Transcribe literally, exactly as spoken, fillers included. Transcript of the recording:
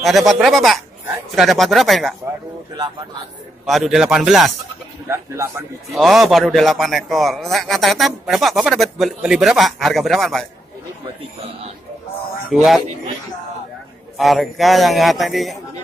Sudah dapat berapa, Pak? Sudah dapat berapa ini, Pak? Baru delapan, Mas. Baru delapan belas. Delapan biji. Oh, baru delapan ekor. Rata-rata berapa? Bapak dapat beli berapa? Harga berapa, Pak? Ini dua tiga. Dua. Harga yang rata ini.